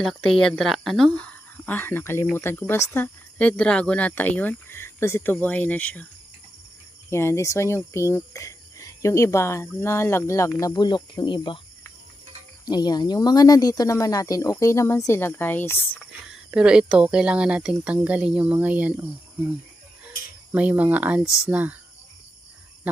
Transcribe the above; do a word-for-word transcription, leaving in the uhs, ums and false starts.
Lactea dra, ano? Ah, nakalimutan ko. Basta, Red Dragon ata yun. Tapos ito, buhay na siya. Yan, this one yung pink. Yung iba, nalaglag, nabulok yung iba. Ayan, yung mga nandito naman natin, okay naman sila, guys. Pero ito, kailangan nating tanggalin yung mga yan. Oh. Hmm. May mga ants na.